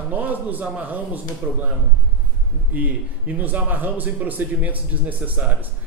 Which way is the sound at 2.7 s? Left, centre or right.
Right.